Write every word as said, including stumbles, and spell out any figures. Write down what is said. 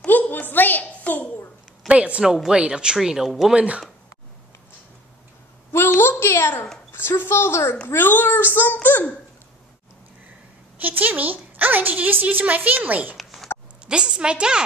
What was that for? That's no way to treat a woman. Well, look at her. Was her father a gorilla or something? Hey, Timmy, I'll introduce you to my family. This is my dad.